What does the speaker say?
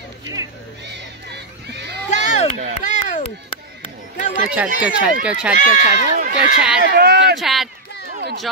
Go, go. Go, Chad, go, Chad, go, Chad, go, Chad, go, Chad, go, Chad. Good job.